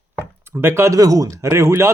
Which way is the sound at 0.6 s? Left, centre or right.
Right.